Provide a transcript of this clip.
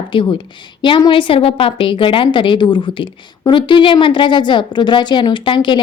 होईल. यामुळे सर्व पापे गडांतरे दूर होतील. मृत्युंजय मंत्राचा जप, रुद्राचे अनुष्ठान केले.